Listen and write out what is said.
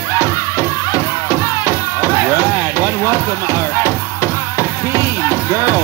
All right, want to welcome our teen girl.